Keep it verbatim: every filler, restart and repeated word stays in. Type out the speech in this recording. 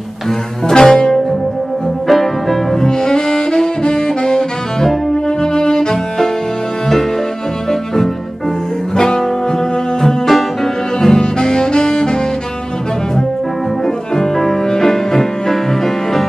(no speech)